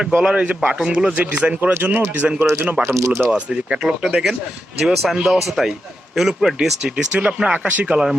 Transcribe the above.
গলার এই যে বাটনগুলো যে ডিজাইন করার জন্য বাটনগুলো দেওয়া আছে। এই যে ক্যাটালগটা দেখেন, যেভাবে সাইন দেওয়া আছে তাই। এগুলো পুরো ড্রেসটি হলো আপনার আকাশি কালারের।